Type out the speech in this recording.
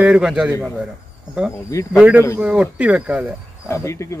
வேர் கொஞ்சம் அதிகமாக வரும். அப்போ வீடு ஒட்டி வைக்காத. வீட்டுக்கு.